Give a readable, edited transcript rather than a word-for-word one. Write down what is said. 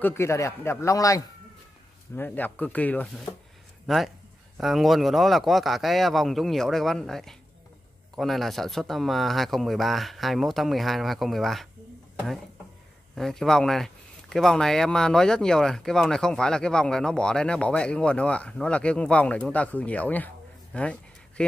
Cực kỳ là đẹp, đẹp long lanh. Đấy, đẹp cực kỳ luôn. Đấy. Nguồn của nó là có cả cái vòng chống nhiễu đây các bạn. Đấy. Con này là sản xuất năm 2013, 21 tháng 12 năm 2013. Đấy. Đấy, cái vòng này, cái vòng này em nói rất nhiều rồi. Cái vòng này không phải là cái vòng này nó bỏ đây nó bảo vệ cái nguồn đâu ạ. Nó là cái vòng để chúng ta khử nhiễu nhé. Đấy. Khi